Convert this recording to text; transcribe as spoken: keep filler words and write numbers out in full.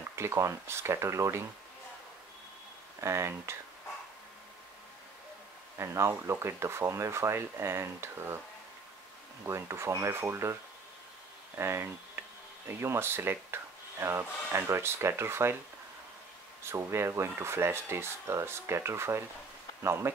Click on scatter loading and and now locate the firmware file and uh, go into firmware folder, and you must select uh, Android scatter file. So we are going to flash this uh, scatter file. Now make